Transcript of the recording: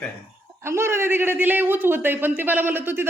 मरू दे तिकडे, तिला उच होतंय, पण ती मला म्हणलं तू तिथं.